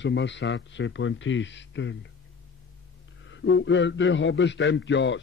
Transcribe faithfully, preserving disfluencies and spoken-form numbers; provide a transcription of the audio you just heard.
Som har satt sig på en tistel. Jo, det har bestämt jag.